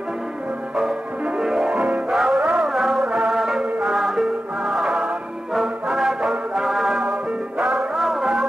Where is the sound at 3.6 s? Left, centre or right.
Centre.